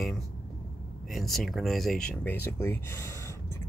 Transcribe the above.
And synchronization, basically.